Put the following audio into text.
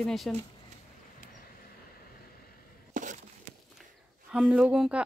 हम लोगों का।